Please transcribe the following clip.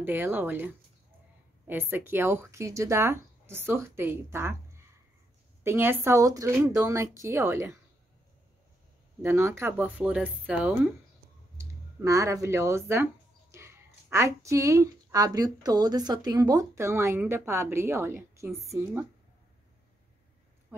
Dela, olha. Essa aqui é a orquídea do sorteio, tá? Tem essa outra lindona aqui, olha. Ainda não acabou a floração. Maravilhosa. Aqui abriu toda, só tem um botão ainda pra abrir, olha, aqui em cima.